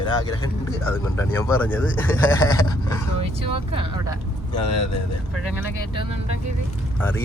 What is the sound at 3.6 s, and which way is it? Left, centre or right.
Speech, centre.